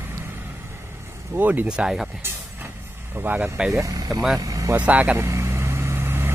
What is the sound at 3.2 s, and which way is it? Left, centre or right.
Speech, right.